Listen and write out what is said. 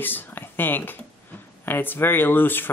I think, and it's very loose from